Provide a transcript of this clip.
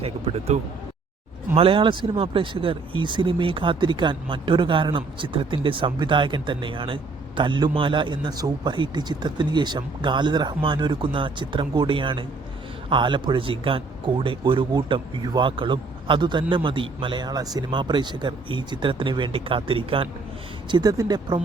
രേഖപ്പെടുത്തൂ. മലയാള cinema പ്രേക്ഷകർ ഈ സിനിമയെ കാത്തിരിക്കാൻ മറ്റൊരു കാരണം ചിത്രത്തിന്റെ സംവിധായകൻ തന്നെയാണ്. തല്ലുമാല എന്ന സൂപ്പർ ഹിറ്റ് ചിത്രത്തിന് ശേഷം ഖാലിദ് റഹ്മാൻ ഒരുക്കുന്ന ചിത്രം കൂടിയാണ് ആലപ്പുഴ ജിംഖാന. കൂടെ ഒരു കൂട്ടം യുവാക്കളും. അതുതന്നെ മതി മലയാള സിനിമാ പ്രേക്ഷകർ ഈ ചിത്രത്തിന് വേണ്ടി കാത്തിരിക്കാൻ. ചിത്രത്തിന്റെ പ്രൊമോ.